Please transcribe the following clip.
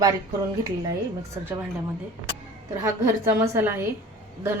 बारीक करून घेतलेला आहे मिक्सरच्या भांड्यामध्ये. तर हा घरचा मसाला आहे. धना.